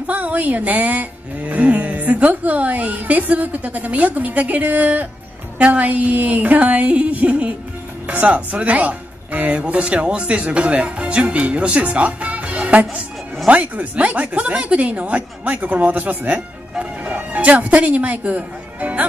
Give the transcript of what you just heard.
ファン多いよね。うん、すごく多い。Facebook とかでもよく見かける。かわいい、かわいい。さあ、それでは、ご当地キャラオンステージということで、準備よろしいですか？バッチ。マイクですね。マイク、このマイクでいいの？はい、マイクこのまま渡しますね。じゃあ、2人にマイク。